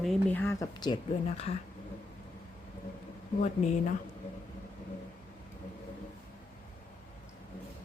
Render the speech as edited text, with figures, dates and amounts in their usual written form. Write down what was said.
นี้มี5กับ7ด้วยนะคะ งวดนี้เนาะ